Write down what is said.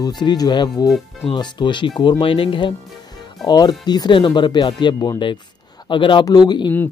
दूसरी जो है वो Satoshi core mining है और तीसरे नंबर पे आती है बॉन्डेक्स। अगर आप लोग इन